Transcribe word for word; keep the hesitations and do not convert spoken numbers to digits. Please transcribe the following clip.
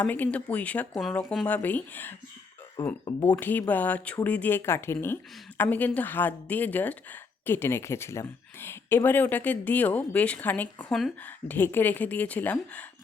আমি কিন্তু পুঁই শাক কোনো রকমভাবেই বটি বা ছুরি দিয়ে কাটিনি, আমি কিন্তু হাত দিয়ে জাস্ট কেটে রেখেছিলাম। এবারে ওটাকে দিয়েও বেশ খানিকক্ষণ ঢেকে রেখে দিয়েছিলাম।